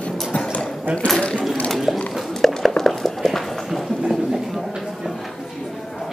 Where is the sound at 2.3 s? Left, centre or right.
Centre.